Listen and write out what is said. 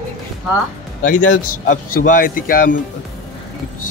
हाँ। राखी जी, आप सुबह आई थी क्या? कुछ?